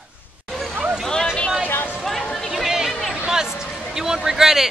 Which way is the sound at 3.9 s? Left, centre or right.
Centre.